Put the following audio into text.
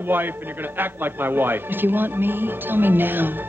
Wife, and you're going to act like my wife. If you want me, tell me now.